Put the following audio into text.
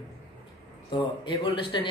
তো এই ভোল্টেজটা নিয়ে।